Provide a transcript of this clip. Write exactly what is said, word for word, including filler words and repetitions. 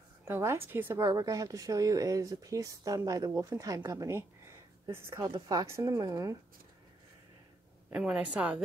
The last piece of artwork I have to show you is a piece done by the Wolf and Time Company. This is called The Fox and the Moon. And when I saw